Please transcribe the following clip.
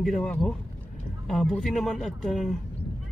Ginawa ko. Buti naman at